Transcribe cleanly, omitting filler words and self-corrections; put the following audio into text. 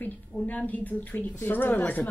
Or 19th or 21st. So really like a